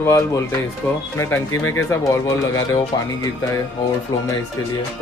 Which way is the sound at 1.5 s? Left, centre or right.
Left.